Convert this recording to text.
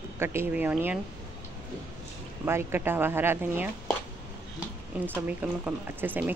कटे हुए ऑनियन, बारीक कटा हुआ हरा धनिया, इन सभी को अच्छे से मिक्स।